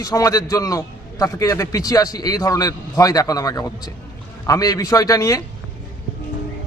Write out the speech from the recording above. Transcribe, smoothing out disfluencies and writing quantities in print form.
সমাজের জন্য তা থেকে যাতে পিছিয়ে আসি, এই ধরনের ভয় দেখানো আমাকে হচ্ছে। আমি এই বিষয়টা নিয়ে।